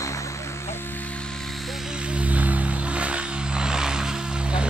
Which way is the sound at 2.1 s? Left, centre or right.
Right.